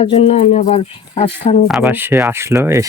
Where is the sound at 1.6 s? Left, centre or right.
Centre.